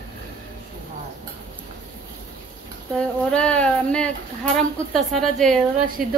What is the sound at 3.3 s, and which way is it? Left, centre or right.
Speech, centre.